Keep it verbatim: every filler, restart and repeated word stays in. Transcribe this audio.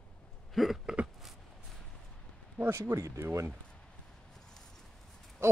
Marshy, what are you doing?